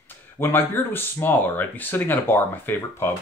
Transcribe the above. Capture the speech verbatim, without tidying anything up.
When my beard was smaller, I'd be sitting at a bar, my favorite pub,